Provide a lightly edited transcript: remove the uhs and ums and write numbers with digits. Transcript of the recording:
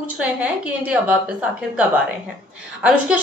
पूछ रहे हैं कि इंडिया वापस आखिर कब आ रहे हैं। अनुष्का।